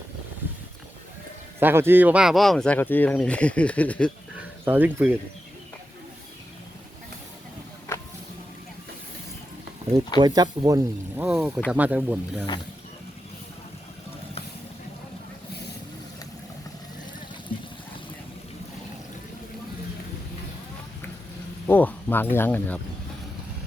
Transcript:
สายข้าวจี่บ่มาบ่ สายข้าวจี่ทางนี้ สาวยิงปืน อันนี้ก๋วยจั๊บอุบล โอ้ ก๋วยจั๊บมาจากอุบลเนี่ย โอ้ หมากอิหยังอันนี้ครับ